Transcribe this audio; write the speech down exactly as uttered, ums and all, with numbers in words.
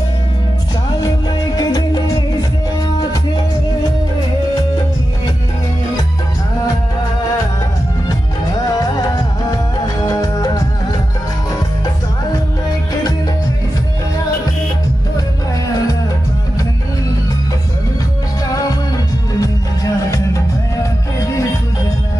साल में एक दिन ऐसे आथे, आ, आ, साल में एक दिन ऐसे आथे, तोर माया ला पाथन, सब गोष्ठा मन जुर मिल जाथन, माया के दीप जला।